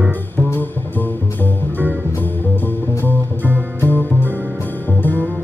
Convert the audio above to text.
(no speech)